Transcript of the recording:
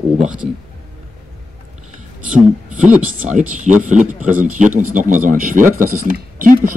Beobachten. Zu Philipps Zeit, hier Philipp präsentiert uns nochmal so ein Schwert, das ist ein typisches